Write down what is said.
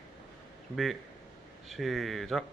준비 시작.